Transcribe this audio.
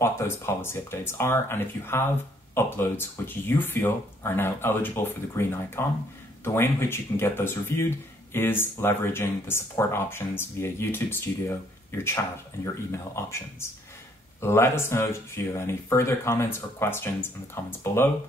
What those policy updates are, and if you have uploads which you feel are now eligible for the green icon, the way in which you can get those reviewed is leveraging the support options via YouTube Studio, your chat, and your email options. Let us know if you have any further comments or questions in the comments below.